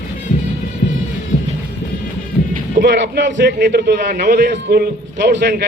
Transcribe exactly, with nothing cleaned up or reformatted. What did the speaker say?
ಕುಮಾರ್ ಅಪ್ನಾಲ್ ಶೇಖ್ ನೇತೃತ್ವದ Navodaya school scouts and.